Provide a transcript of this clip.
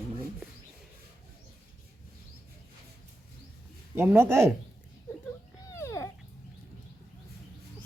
એમ ન કર.